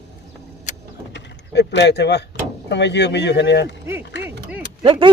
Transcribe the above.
ไม่แปลกใช่ปะทำไมยืนมาอยู่แค่เนี้ย เล็กตี